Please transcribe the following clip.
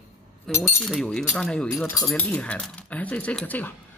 那我记得有一个，刚才有一个特别厉害的，哎，这个。